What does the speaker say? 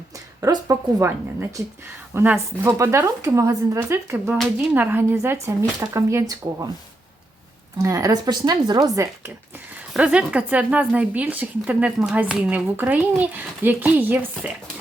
Розпакування. Значить, у нас два подарунки: магазин "Розетки", благодійна організація міста Кам'янського. Розпочнемо з "Розетки". "Розетка" — це одна з найбільших інтернет-магазинів в Україні, в якій є все.